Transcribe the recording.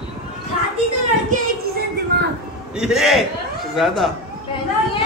खाती तो लड़की एक चीज है दिमाग। ये ज़्यादा।